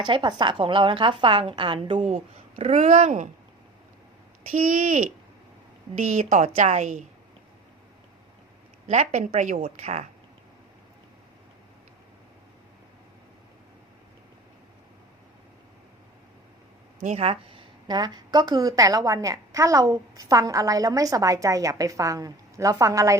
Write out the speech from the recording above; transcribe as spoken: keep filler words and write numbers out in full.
ใช้ภาษาของเรานะคะ ฟังอ่านดูเรื่อง ที่ ดีต่อใจ และเป็นประโยชน์ค่ะ นี่คะ นะก็คือแต่ละวันเนี่ยถ้าเราฟังอะไรแล้วไม่สบายใจอย่าไปฟัง เราฟังอะไร